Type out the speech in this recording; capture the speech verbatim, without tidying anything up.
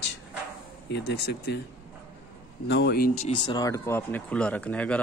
ये देख सकते हैं नौ इंच इस राड को आपने खुला रखना है। अगर।